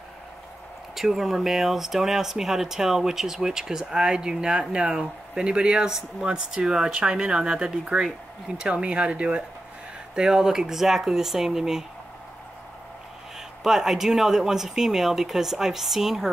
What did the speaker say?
Two of them are males. Don't ask me how to tell which is which because I do not know. If anybody else wants to chime in on that, that'd be great. You can tell me how to do it. They all look exactly the same to me. But I do know that one's a female because I've seen her.